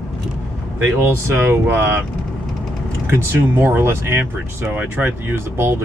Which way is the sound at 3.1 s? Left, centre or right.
Right.